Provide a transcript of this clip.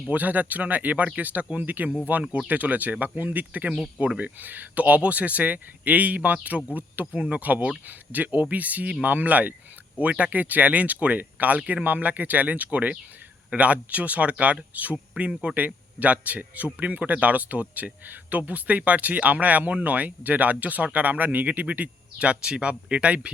বোঝা যাচ্ছিল না এবার কেসটা কোন দিকে মুভ অন করতে চলেছে বা কোন দিক থেকে মুভ করবে। তো অবশেষে এই মাত্র গুরুত্বপূর্ণ খবর যে ওবিসি মামলায় ওইটাকে চ্যালেঞ্জ করে, কালকের মামলাকে চ্যালেঞ্জ করে রাজ্য সরকার সুপ্রিম কোর্টে যাচ্ছে, সুপ্রিম কোর্টে দ্বারস্থ হচ্ছে। তো বুঝতেই পারছি আমরা এমন নয় যে রাজ্য সরকার আমরা নেগেটিভিটি যাচ্ছি বা এটাই।